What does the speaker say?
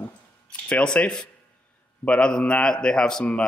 failsafe. But other than that, they have some